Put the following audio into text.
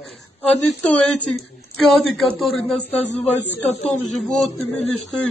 А не то эти гады, которые нас называют скотом, животным или что.